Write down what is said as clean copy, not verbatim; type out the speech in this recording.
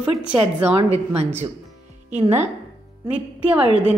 Food chat zone with Manju. ഇന്ന് നിത്യവഴുതിന.